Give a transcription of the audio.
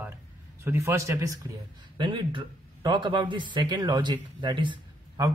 So the first step is clear. When we talk about the second logic, that is how